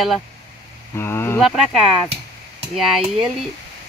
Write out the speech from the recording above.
Tudo lá pra casa. E aí ele.